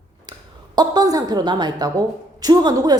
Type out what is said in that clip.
어떤 상태로 남아있다고? 주어가 누구야?